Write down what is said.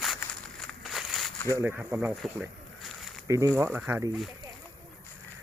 เยอะเลยครับกำลังสุกเลย ปีนี้เงาะราคาดี